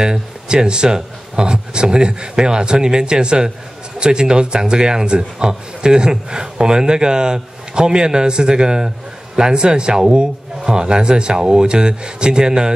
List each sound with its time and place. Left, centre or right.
0.0 s a man's voice: right